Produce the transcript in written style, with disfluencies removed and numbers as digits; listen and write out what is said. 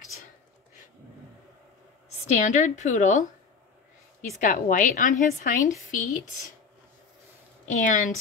Standard poodle. He's got white on his hind feet and